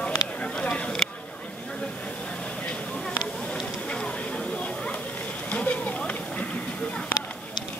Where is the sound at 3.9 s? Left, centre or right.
Left.